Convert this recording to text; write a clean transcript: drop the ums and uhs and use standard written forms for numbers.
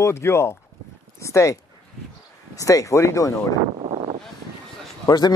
Good girl. Stay. Stay. What are you doing over there? Where's the